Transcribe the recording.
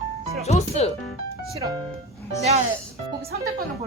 싫어. 조스. 싫어. 내가 거기 선택권을.